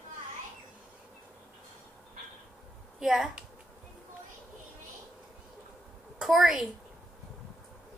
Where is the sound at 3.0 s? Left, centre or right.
Centre.